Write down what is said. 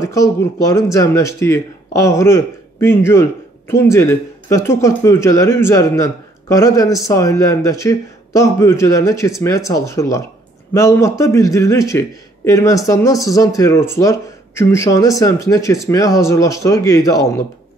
Radikal qrupların cəmləşdiyi Ağrı, Bingöl, Tunceli və Tokat bölgələri üzərindən Qaradəniz sahillərindəki dağ bölgələrinə keçməyə çalışırlar. Məlumatda bildirilir ki, Ermənistandan sızan terrorçular Gümüşhanə səmtinə keçməyə hazırlaşdığı qeydə alınıb.